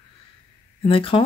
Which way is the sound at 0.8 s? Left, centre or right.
Left.